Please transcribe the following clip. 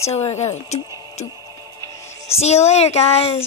So we're going to do. See you later, guys.